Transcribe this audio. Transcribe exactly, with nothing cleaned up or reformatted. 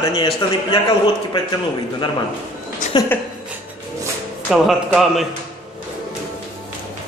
Не, я штаны, я колготки подтяну, выйду, нормально. Колготками.